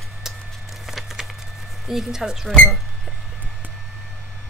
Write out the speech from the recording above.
Then you can tell it's real.